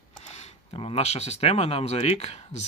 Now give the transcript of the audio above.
Тому наша система нам за рік.